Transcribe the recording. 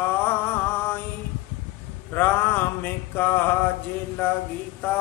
राम काज लगी।